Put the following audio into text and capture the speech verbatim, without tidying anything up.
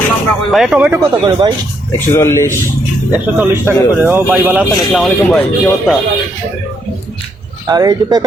ভাই, টমেটো কত করে ভাই? একশো চল্লিশ। একশো চল্লিশ টাকা করে। ও ভাই, ভালো আছেন? আসসালামু আলাইকুম ভাই, কি অবস্থা? আর এই যে পেঁপে।